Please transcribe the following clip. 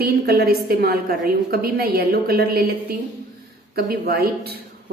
3 colour इस्तेमाल कर रही हूँ। कभी मैं येलो कलर ले लेती हूँ, कभी वाइट।